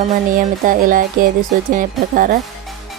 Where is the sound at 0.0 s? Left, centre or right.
Centre.